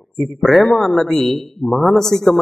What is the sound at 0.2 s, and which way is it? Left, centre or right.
A man's voice, centre.